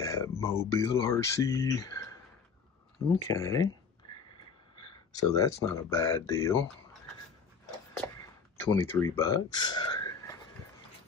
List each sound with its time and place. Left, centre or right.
0.0 s speech: centre
3.3 s speech: centre
4.7 s speech: centre
8.0 s speech: centre
9.9 s a sound: centre